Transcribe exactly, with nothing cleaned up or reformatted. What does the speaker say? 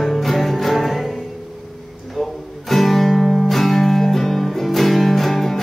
แค่ไหน ลง